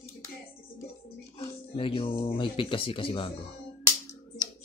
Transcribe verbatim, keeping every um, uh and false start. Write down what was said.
Medyo mahigpit kasi kasi bago.